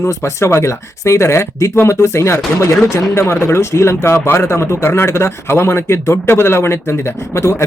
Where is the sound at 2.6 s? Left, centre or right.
Left.